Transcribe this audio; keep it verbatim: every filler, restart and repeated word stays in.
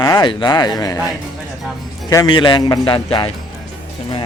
ได้ได้แหม ไร่นึงก็จะทำ แค่มีแรงบันดาลใจ ใช่ไหม